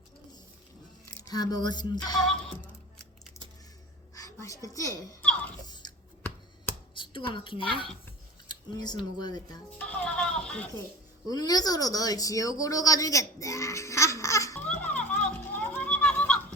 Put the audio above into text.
다 먹었습니다. 맛있겠지? 식도가 막히네. 음료수 먹어야겠다. 오케이. 음료수로 널 지옥으로 가주겠다.